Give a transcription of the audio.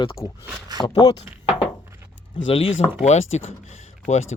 Рядку. Капот, залізо, пластик. Пластик.